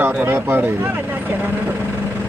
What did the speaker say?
പടയപ്പയുടെ area.